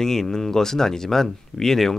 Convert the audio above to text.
있는 것은 아니지만 위의 내용.